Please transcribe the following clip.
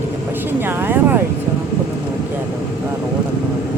പക്ഷെ ഞായറാഴ്ച നമുക്കൊന്ന് നോക്കിയാലോ ആ റോഡെന്ന് പറഞ്ഞാൽ.